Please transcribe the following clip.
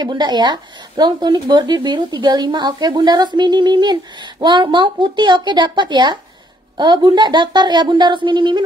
Bunda ya. Long tunik bordir biru 35. Oke, Bunda Rosmini Mimin. Mau putih oke dapat ya. Bunda daftar ya Bunda Rosmini Mimin.